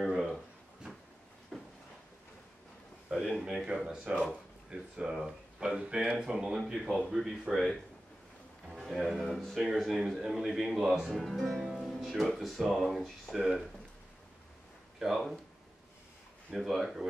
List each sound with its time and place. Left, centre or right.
0.0 s a sound: centre
1.5 s a sound: centre
3.1 s speech: centre
8.6 s a sound: centre
9.2 s speech: centre
11.7 s music: centre
12.4 s speech: centre
15.0 s speech: centre
16.5 s speech: centre